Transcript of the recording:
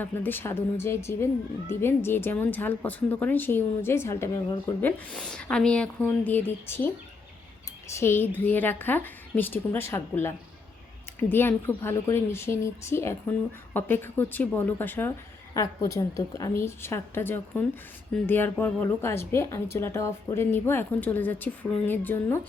আপনাদের স্বাদ অনুযায়ী দিবেন, যে যেমন ঝাল পছন্দ করেন সেই অনুযায়ী ঝালটা ব্যবহার করবেন। আমি এখন দিয়ে দিচ্ছি সেই ধুয়ে রাখা মিষ্টি কুমড়া শাকগুলা দিয়ে আমি খুব ভালো করে মিশিয়ে নিচ্ছি। এখন অপেক্ষা করছি বলক আসার আগ পর্যন্ত। আমি শাকটা যখন দেওয়ার পর বলক আসবে আমি চুলাটা অফ করে নিব। এখন চলে যাচ্ছি ফোড়নের জন্য।